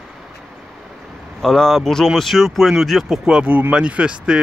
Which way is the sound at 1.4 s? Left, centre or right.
Centre.